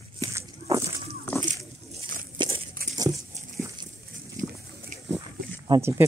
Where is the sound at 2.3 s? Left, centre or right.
Right.